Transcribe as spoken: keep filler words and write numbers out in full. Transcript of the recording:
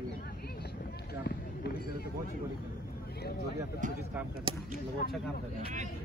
आप बॉलिंग कर रहे तो बहुत अच्छी बॉलिंग कर रहे हैं, जो भी आपके कोचेस काम कर रहे हैं, मतलब वो अच्छा काम कर रहे हैं।